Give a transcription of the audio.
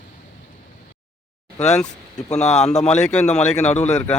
Friends, இப்போ நான் அந்த மலைக்கும் இந்த மலைக்கும் நடுவில் இருக்கேன்.